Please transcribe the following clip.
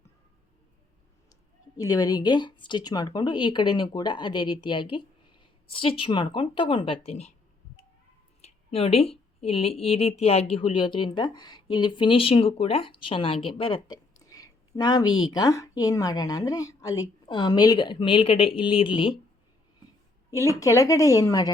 ಇಲ್ಲಿವರೆಗೆ ಸ್ಟಿಚ್ ಮಾಡಿಕೊಂಡು ಈ ಕಡೆಯೂ ಕೂಡ ಅದೇ ರೀತಿಯಾಗಿ ಸ್ಟಿಚ್ ಮಾಡ್ಕೊಂಡು ತೊಗೊಂಡು ಬರ್ತೀನಿ. ನೋಡಿ, ಇಲ್ಲಿ ಈ ರೀತಿಯಾಗಿ ಹೊಲಿಯೋದ್ರಿಂದ ಇಲ್ಲಿ ಫಿನಿಶಿಂಗು ಕೂಡ ಚೆನ್ನಾಗಿ ಬರುತ್ತೆ. ನಾವೀಗ ಏನು ಮಾಡೋಣ ಅಂದರೆ, ಅಲ್ಲಿ ಮೇಲ್ಗಡೆ ಇಲ್ಲಿ ಇರಲಿ, ಇಲ್ಲಿ ಕೆಳಗಡೆ ಏನು ಮಾಡೋಣ.